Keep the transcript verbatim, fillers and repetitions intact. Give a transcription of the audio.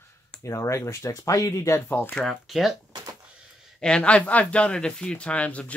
You know, regular sticks. Paiute Deadfall Trap Kit. And I've, I've done it a few times of just